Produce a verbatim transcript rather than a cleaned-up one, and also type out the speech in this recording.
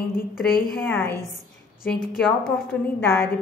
De três reais. Gente, que oportunidade.